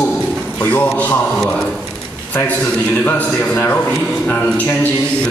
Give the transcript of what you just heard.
For your hard work. Thanks to the University of Nairobi and Tianjin.